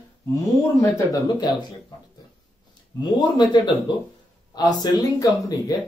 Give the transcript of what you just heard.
ಮೂರ್ ಮೆಥಡ್ ಅಲ್ಲೂ ಕ್ಯಾಲ್ಕುಲೇಟ್ ಮಾಡುತ್ತೆ. ಮೂರ್ ಮೆಥಡ್ ಅಲ್ಲೂ ಆ ಸೆಲ್ಲಿಂಗ್ ಕಂಪನಿಗೆ.